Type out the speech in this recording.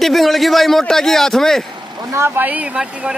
पिंगल की भाई मोटा की हाथ में। ना भाई माटी।